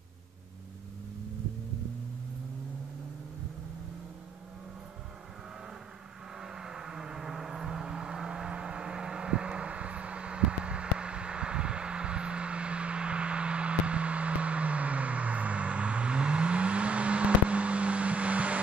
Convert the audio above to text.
(no speech)